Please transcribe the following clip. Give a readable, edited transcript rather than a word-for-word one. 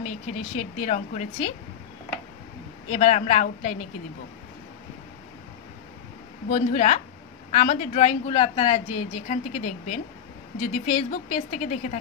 আমি এখানে শেড দিয়ে রং করেছি। এবার আমরা আউটলাইন এঁকে দিব। বন্ধুরা, আমাদের ড্রয়িংগুলো আপনারা যে যেখান থেকে দেখবেন, যদি ফেসবুক পেজ থেকে দেখে থাকেন।